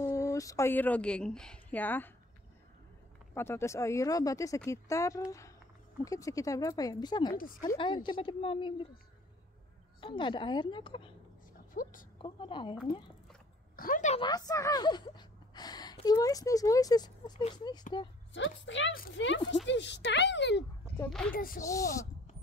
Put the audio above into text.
Euro, geng, ya. 400 euro berarti sekitar, mungkin sekitar berapa ya? Bisa nggak? Ada air, coba coba Mami ambil. Oh, nggak ada airnya kok. Kaputt? Kok nggak ada airnya? Kommt da Wasser? Ich weiß nicht, wo ist es? Was ist nicht da? Sonst werfe ich den Stein in das Rohr.